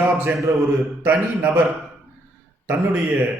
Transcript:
jobs என்ற ஒரு தனி நபர் தன்னுடைய